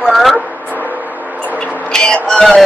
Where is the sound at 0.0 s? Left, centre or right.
Centre.